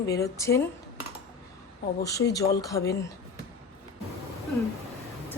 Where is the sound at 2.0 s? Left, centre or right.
Centre.